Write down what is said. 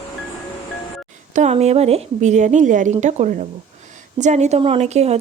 তো আমি এবারে বিরিয়ানি লেয়ারিংটা করে নেব। জানি তোমরা অনেকেই হয়তো।